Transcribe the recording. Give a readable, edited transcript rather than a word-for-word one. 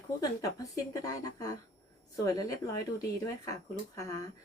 คู่กันกับผ้าซิ่นก็ได้นะคะ สวยและเรียบร้อยดูดีด้วยค่ะ คุณลูกค้า